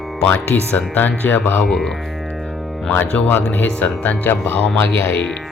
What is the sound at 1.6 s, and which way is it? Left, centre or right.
Speech, centre.